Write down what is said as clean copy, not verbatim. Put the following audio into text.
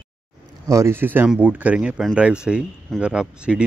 और इसी से हम बूट करेंगे पेन ड्राइव से ही। अगर आप CD